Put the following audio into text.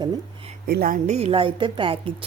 ఇలా అండి, ఇలా అయితే ప్యాక్.